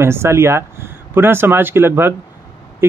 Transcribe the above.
हिस्सा लिया। पुनः समाज के लगभग।